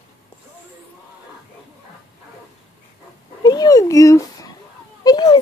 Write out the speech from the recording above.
Are you a goof? Are you a